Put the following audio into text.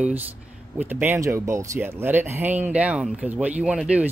With the banjo bolts yet. Let it hang down, because what you want to do is